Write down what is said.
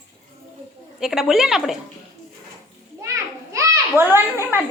એકડા બોલીએ ને આપણે? બોલવાનું નહીં.